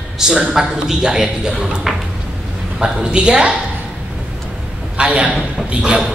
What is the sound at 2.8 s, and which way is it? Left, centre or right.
Speech, centre.